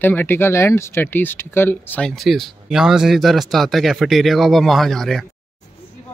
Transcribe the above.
Mathematical and statistical sciences. यहाँ से सीधा रास्ता आता है कैफेटेरिया का, अब हम वहाँ जा रहे हैं।